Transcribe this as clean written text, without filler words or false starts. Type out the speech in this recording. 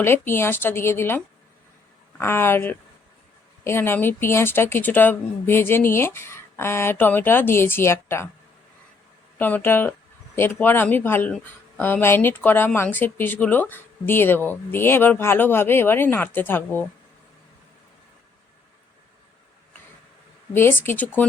হলে পেঁয়াজটা দিয়ে দিলাম। আর এখানে আমি পেঁয়াজটা কিছুটা ভেজে নিয়ে টমেটো দিয়েছি একটা টমেটো। এরপর আমি ভালো ম্যারিনেট করা মাংসের পিসগুলো দিয়ে দেবো। দিয়ে এবার ভালোভাবে এবারে নাড়তে থাকবো বেশ কিছুক্ষণ।